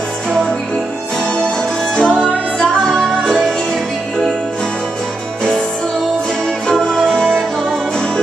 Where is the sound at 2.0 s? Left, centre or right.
Centre.